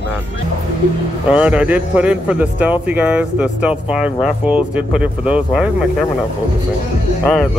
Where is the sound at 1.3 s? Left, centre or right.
Centre.